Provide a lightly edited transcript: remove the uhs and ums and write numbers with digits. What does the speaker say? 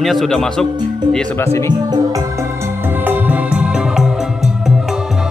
Sudah masuk di sebelah sini.